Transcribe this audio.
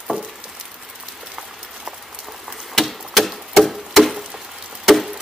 (no speech)